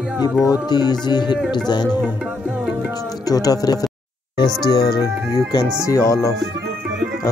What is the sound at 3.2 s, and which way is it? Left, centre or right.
Speech, left.